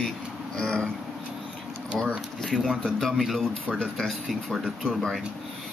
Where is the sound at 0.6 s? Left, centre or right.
Centre.